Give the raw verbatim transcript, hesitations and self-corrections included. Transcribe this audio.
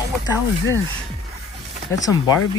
What the hell is this? That's some Barbie.